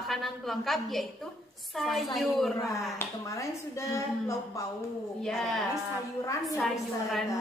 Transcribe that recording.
Makanan pelengkap yaitu sayuran. Kemarin sudah lauk pauk. Ya. Ini sayuran. Sayuran.